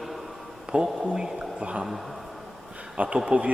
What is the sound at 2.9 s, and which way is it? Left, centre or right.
Speech, right.